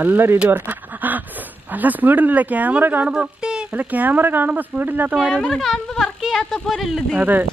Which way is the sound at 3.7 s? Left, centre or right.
Right.